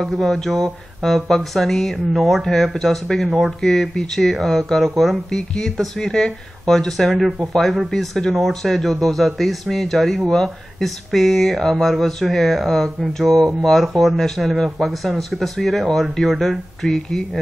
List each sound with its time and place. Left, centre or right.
0.0 s speech: centre